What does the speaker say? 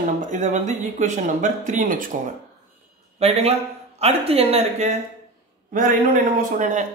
இதை வந்து equation number 3ன்னு வச்சுக்கோங்க. ரைட்டுங்களா? அடுத்து என்ன இருக்கு? வேற இன்னொன்று என்னமோ சொன்னேனே.